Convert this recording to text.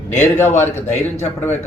నేరుగా వారికి ధైర్యం చెప్పడమే.